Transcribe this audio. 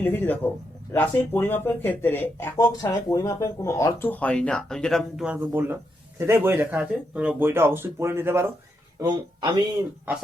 লিখেছি দেখো, রাশির পরিমাপের ক্ষেত্রে একক ছাড়া পরিমাপের কোনো অর্থ হয় না। আমি যেটা তোমাকে বললাম সেটাই বইয়ে লেখা আছে, তোমরা বইটা অবশ্যই পড়ে নিতে পারো। এবং আমি আশা